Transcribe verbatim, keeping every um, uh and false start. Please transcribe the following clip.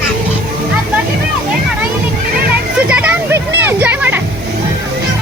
Sujata, ಬಿಟ್ನಿ, enjoy ಮಾಡ.